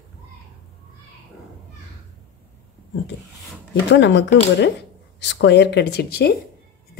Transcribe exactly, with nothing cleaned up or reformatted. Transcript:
Okay, இப்போ நமக்கு ஒரு ஸ்கொயர் கிடச்சிடுச்சு.